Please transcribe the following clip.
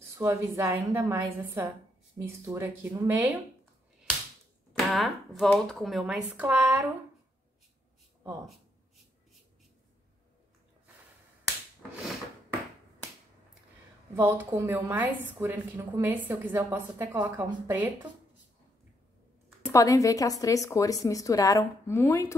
Suavizar ainda mais essa mistura aqui no meio, tá? Volto com o meu mais claro, ó. Volto com o meu mais escuro aqui no começo, se eu quiser eu posso até colocar um preto. Vocês podem ver que as três cores se misturaram muito